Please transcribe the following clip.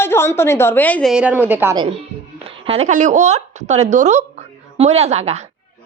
ওই যে অন্তনে ধরবে, এই যে এরার মধ্যে কারেন্ট, হ্যাঁ খালি ওট তরে দরুক মইরা জাগা।